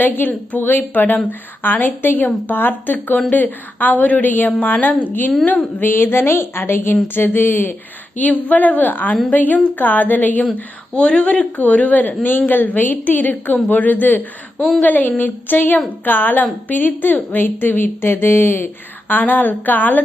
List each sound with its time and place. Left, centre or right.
0.0 s a woman's voice: left
10.9 s a woman's voice: centre